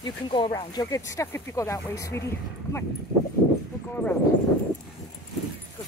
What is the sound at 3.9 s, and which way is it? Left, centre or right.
Speech, centre.